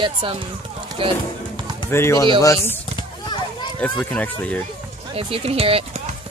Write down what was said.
Get some good video on the bus. If we can actually hear. If you can hear it.